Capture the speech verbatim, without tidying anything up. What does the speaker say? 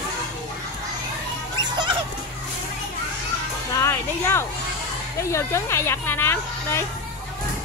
Rồi đi vô. Đi vô trứng ngày giật nè Nam, đi.